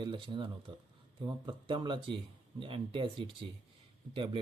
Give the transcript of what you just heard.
लक्षणे जाणवतात. तेव्हा प्रत्याम्लाची म्हणजे अँटी ॲसिडची टॅबलेट.